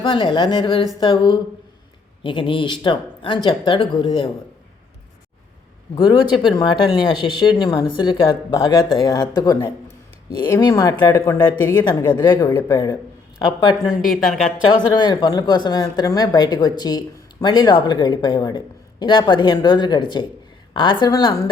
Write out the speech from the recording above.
పనులు ఎలా నెరవేరుస్తావు? ఇక నీ ఇష్టం అని చెప్తాడు గురుదేవుడు. గురువు చెప్పిన మాటల్ని ఆ శిష్యుడిని మనసులకి బాగా హత్తుకున్నాయి. ఏమీ మాట్లాడకుండా తిరిగి తన గదిలోకి వెళ్ళిపోయాడు. అప్పటి నుండి తనకు అత్యవసరమైన పనుల కోసం మాత్రమే బయటకు వచ్చి మళ్ళీ లోపలికి వెళ్ళిపోయేవాడు. ఇలా 15 రోజులు గడిచాయి. ఆశ్రమంలో అందరూ.